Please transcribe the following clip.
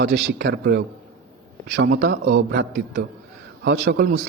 হজের শিক্ষার প্রয়োগ, সমতা ও ভ্রাতৃত্ব। হজ সকল।